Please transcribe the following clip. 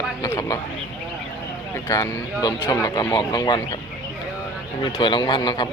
นะครับเนาะ ในการร่วมชมแล้วก็มอบรางวัลครับ มีถ้วยรางวัลนะครับ